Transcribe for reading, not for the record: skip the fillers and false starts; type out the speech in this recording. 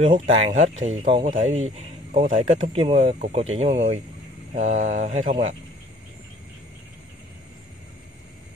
Hút tàn hết thì con có thể kết thúc với cuộc trò chuyện với mọi người hay không ạ?